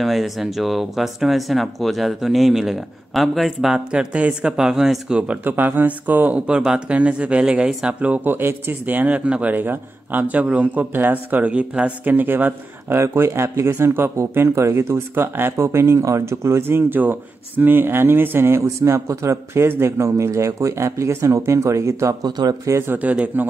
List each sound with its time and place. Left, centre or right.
0.0 s speech: centre
5.4 s speech: right
6.4 s speech: centre
8.2 s a man's voice: right
12.1 s speech: right
13.0 s speech: right
14.5 s speech: right
22.9 s a man's voice: right